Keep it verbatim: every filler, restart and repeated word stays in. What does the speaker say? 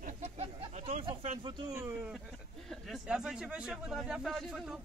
Attends, il faut refaire une photo. Euh... Et un petit monsieur voudrait bien faire une photo.